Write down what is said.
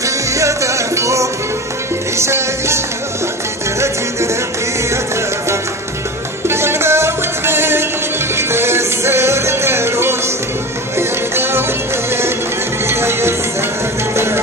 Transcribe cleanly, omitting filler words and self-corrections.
يا.